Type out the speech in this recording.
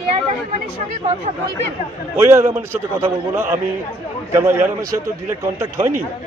এ আর রহমানের সঙ্গে কথা বলবেন? ওই আর রহমানের সাথে কথা বলবো না আমি, কেন এ আর রহমানের সাথে তো ডিরেক্ট কন্ট্যাক্ট হয়নি।